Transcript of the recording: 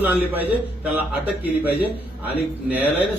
आणले पाहिजे, त्यांना अटक केली पाहिजे आणि न्यायालयाने.